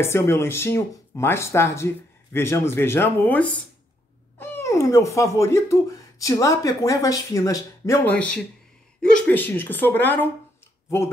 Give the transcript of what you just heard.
Vai ser o meu lanchinho mais tarde. Vejamos, vejamos. Meu favorito, tilápia com ervas finas, meu lanche. E os peixinhos que sobraram, vou